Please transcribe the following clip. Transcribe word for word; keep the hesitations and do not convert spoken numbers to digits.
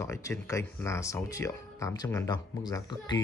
Dõi trên kênh là sáu triệu tám trăm ngàn đồng, mức giá cực kỳ.